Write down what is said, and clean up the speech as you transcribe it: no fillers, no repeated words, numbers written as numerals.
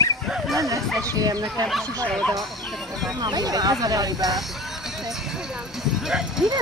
Nem lesz esélyem nekem, sose oda. Na mindegy, ez a realitás. Mire?